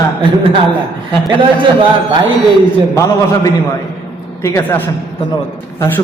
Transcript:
না, না, এটা হচ্ছে ভাই হিসেবে। ভালোবাসা বিনিময়। ঠিক আছে, আসেন, ধন্যবাদ।